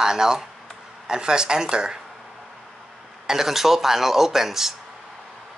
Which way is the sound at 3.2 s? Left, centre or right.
Centre.